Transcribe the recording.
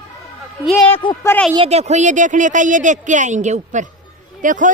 ये एक ऊपर है, ये देखो, ये देखने का, ये देख के आएंगे ऊपर। देखो।